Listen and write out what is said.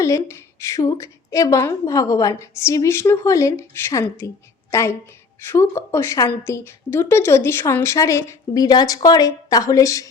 হলেন সুখ এবং ভগবান শ্রীবিষ্ণু হলেন শান্তি। তাই সুখ ও শান্তি দুটো যদি সংসারে বিরাজ করে, তাহলে।